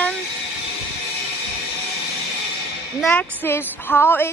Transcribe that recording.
Next is how it